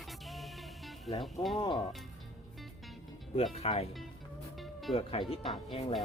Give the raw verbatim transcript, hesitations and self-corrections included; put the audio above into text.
แล้วก็ เปลือกไข่ เปลือกไข่ที่ตากแห้งแล้ว